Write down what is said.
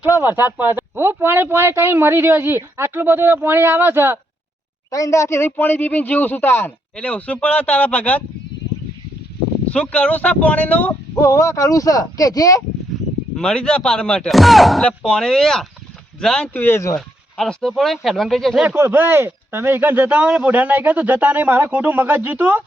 કેટલો વરસાદ પડે છે. હું પાણી પાણી કઈ મરી રહ્યો છું. આટલું બધું તો પાણી આવે છે. ત્રણ દાડાથી રહી પાણી પી પીને જીવું છું તાન. એટલે શું પડે તારા ભગત? શું કરું છે પાણીનું? ઓવા કરું છે કે જે મરી જા પાર માટે. એટલે પાણી આ જાય તું એ જોય. આ રસ્તો પડે હેડવાન કરી. લે કોળ ભાઈ, તમે એકન જતા હોય ને બોઢાના એકન તો જતા નહીં, મારા ખોટું મગજ જીતું.